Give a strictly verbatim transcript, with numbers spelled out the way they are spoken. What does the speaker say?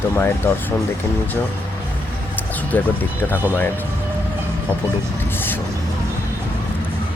তো মায়ের দর্শন দেখে নিয়েছো, শুধু একবার দেখতে থাকো মায়ের অপরূপ দৃশ্য।